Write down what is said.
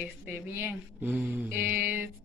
Esté bien.